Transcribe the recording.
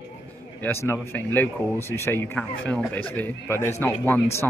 Yeah, that's another thing. Locals who say you can't film, basically, but there's not one sign.